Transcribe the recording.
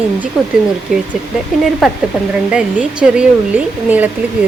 ഇഞ്ചി കൊത്തി നുറുക്കി വെച്ചിട്ടുണ്ട്. പിന്നെ ഒരു 10-12 അല്ലി ചെറിയ ഉള്ളി നീളത്തിൽ കീറി.